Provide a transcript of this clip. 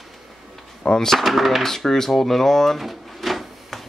Unscrew any screws holding it on.